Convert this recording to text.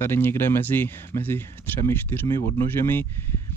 Tady někde mezi třemi, čtyřmi odnožemi.